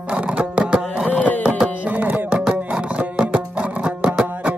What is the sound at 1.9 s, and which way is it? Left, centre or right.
Music, right.